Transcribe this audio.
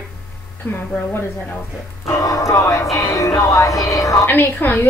Come on, bro. What is that outfit? I mean, come on. You.